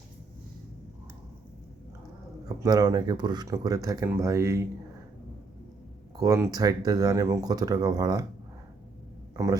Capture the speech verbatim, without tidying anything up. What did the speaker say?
আপনারা অনেকে প্রশ্ন করে থাকেন, ভাই কোন সাইডটা যান এবং কত টাকা ভাড়া। আমরা।